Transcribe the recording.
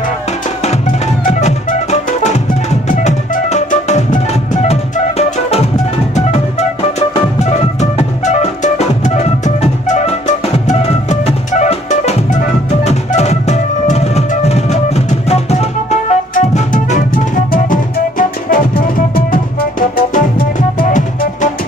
(no speech)